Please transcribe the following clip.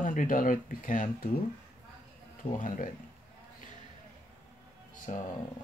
$100, it became to 200. So